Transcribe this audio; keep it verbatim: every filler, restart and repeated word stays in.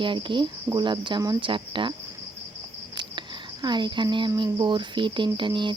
আর কি, গোলাপ জামুন চারটা। আর এখানে আমি বরফি তিনটা নিয়ে।